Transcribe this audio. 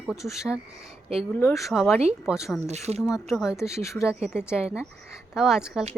কচুর শাক এগুলো সবারই পছন্দ, শুধুমাত্র হয়তো শিশুরা খেতে চায় না, তাও আজকাল।